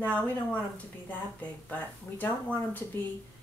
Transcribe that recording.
No, we don't want them to be that big, but we don't want them to be